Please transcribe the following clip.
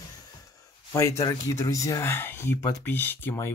Мои дорогие друзья и подписчики мои.